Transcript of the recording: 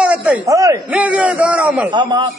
நீதியை தவறாமல். ஆமா.